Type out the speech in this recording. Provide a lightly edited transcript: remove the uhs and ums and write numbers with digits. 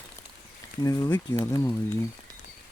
Невеликі, але молоді.